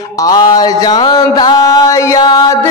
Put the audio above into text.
आ जांदा याद।